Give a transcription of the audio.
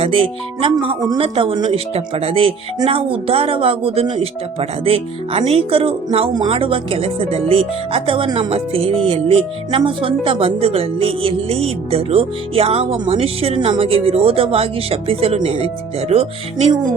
ನಮ್ಮ ಉನ್ನತವನ್ನು ಇಷ್ಟಪಡದೆ, ನಾವು ಉದ್ಧಾರವಾಗುವುದನ್ನು ಇಷ್ಟಪಡದೆ, ಅನೇಕರು ನಾವು ಮಾಡುವ ಕೆಲಸದಲ್ಲಿ ಅಥವಾ ನಮ್ಮ ಸೇವೆಯಲ್ಲಿ, ನಮ್ಮ ಸ್ವಂತ ಬಂಧುಗಳಲ್ಲಿ ಎಲ್ಲೇ ಇದ್ದರೂ, ಯಾವ ಮನುಷ್ಯರು ನಮಗೆ ವಿರೋಧವಾಗಿ ಶಪಿಸಲು ನೆನೆಸಿದರು ನೀವು.